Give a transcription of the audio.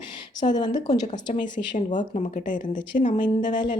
So அது வந்து கொஞ்சம் கஸ்டமைசேஷன் ஒர்க் நம்மக்கிட்ட இருந்துச்சு. நம்ம இந்த வேலை.